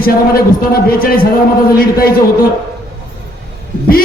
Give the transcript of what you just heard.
शहरामध्ये घुसताना 42,000 मताचं लीड ताईचं होतं.